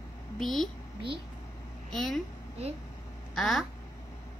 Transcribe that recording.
B. B. N. N. A.